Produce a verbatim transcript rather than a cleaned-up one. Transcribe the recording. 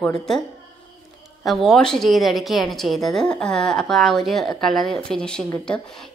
കൊടുത്ത് വാഷ് ചെയ്തെടുക്കുകയാണ് ചെയ്തത്. അപ്പോൾ ആ ഒരു കളർ ഫിനിഷിങ് കിട്ടും.